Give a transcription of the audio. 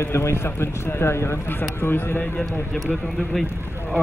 Devant Serpent Cheetah, Irene Arcturus est là également, Diablotin de Brie.